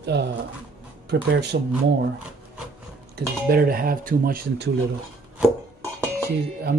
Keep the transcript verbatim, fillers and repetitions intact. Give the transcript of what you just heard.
uh, prepare some more, 'cause it's better to have too much than too little. See, I'm